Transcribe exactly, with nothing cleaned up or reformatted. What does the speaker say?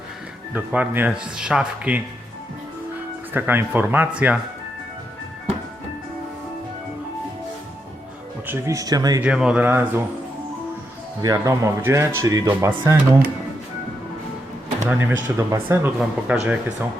Dokładnie z szafki. Jest taka informacja. Oczywiście my idziemy od razu wiadomo gdzie, czyli do basenu. Zanim jeszcze do basenu, to Wam pokażę, jakie są.